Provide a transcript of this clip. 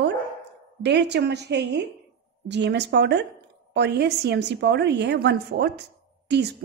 और 1.5 चम्मच है ये GMS powder और यह CMC powder, यह है 1/4 टीस्पून।